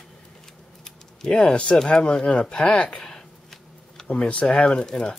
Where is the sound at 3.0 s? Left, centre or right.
Centre.